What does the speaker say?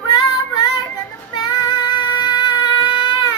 Robert on the.